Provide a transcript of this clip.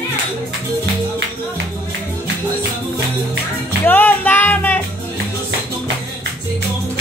John, dame.